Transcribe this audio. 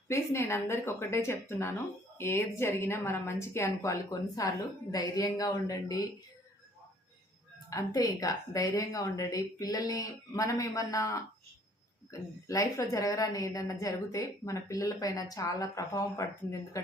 Please నేను అందరికి ఒకటే చెప్తున్నాను, ఏది జరిగినా మనం మంచికే అనుకోవాలి. కొన్నిసార్లు ధైర్యంగా ఉండండి, అంతే. ఇంకా ధైర్యంగా ఉండండి. పిల్లల్ని మనం ఏమన్నా లైఫ్లో జరగరాని ఏదన్నా జరిగితే మన పిల్లల పైన చాలా ప్రభావం పడుతుంది. ఎందుకంటే.